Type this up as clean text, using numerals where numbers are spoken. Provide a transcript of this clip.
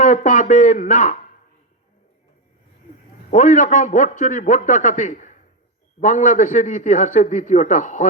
পাবে না। ওই রকম ভোট চুরি, ভোট ডাকাতি বাংলাদেশের ইতিহাসে দ্বিতীয়টা হয়।